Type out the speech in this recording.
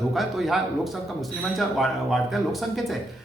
धोका आहे तो ह्या लोकसंख्या, मुस्लिमांच्या वाढत्या लोकसंख्येचा आहे.